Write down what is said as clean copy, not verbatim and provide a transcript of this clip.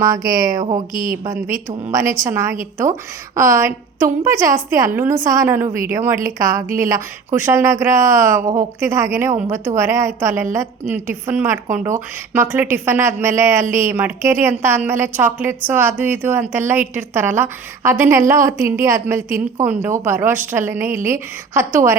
ಸಿನಿಮಾಗೆ ಹೋಗಿ ಬಂದ್ವಿ. ತುಂಬಾ ಚೆನ್ನಾಗಿತ್ತು. ತುಂಬ ಜಾಸ್ತಿ ಅಲ್ಲೂ ಸಹ ನಾನು ವೀಡಿಯೋ ಮಾಡಲಿಕ್ಕೆ ಆಗಲಿಲ್ಲ. ಕುಶಾಲನಗರ ಹೋಗ್ತಿದ್ದ ಹಾಗೆಯೇ 9:30 ಆಯಿತು. ಅಲ್ಲೆಲ್ಲ ಟಿಫನ್ ಮಾಡಿಕೊಂಡು, ಮಕ್ಕಳು ಟಿಫನ್ ಆದಮೇಲೆ ಅಲ್ಲಿ ಮಡಿಕೇರಿ ಅಂತ ಅಂದಮೇಲೆ ಚಾಕ್ಲೇಟ್ಸು ಅದು ಇದು ಅಂತೆಲ್ಲ ಇಟ್ಟಿರ್ತಾರಲ್ಲ, ಅದನ್ನೆಲ್ಲ ತಿಂಡಿ ಆದಮೇಲೆ ತಿಂದ್ಕೊಂಡು ಬರೋ ಅಷ್ಟರಲ್ಲೇ ಇಲ್ಲಿ 10:30.